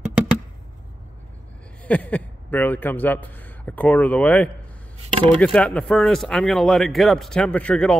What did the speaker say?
Barely comes up a quarter of the way. So we'll get that in the furnace. I'm gonna let it get up to temperature, get all